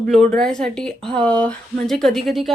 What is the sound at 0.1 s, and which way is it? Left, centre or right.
Speech, centre.